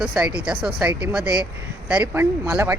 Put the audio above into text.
सोसायटीच्या सोसायटीमध्ये, तरी पण मला वाटतं.